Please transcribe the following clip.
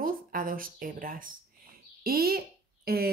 Luz a 2 hebras. Y